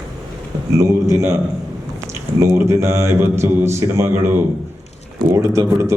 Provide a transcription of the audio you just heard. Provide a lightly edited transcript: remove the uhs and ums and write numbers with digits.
100 ದಿನ, 100 ದಿನ ಇವತ್ತು ಸಿನಿಮಾಗಳು ಓಡುತ್ತಾ ಬಿಡುತ್ತಾ.